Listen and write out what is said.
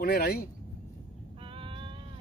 Poner ahí. Ah.